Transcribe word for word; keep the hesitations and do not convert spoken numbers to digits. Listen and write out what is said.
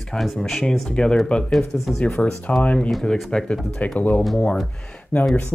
Kinds of machines together, but if this is your first time, you could expect it to take a little more. Now, your